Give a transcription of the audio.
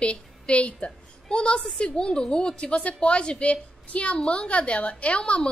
Perfeita. O nosso segundo look, você pode ver que a manga dela é uma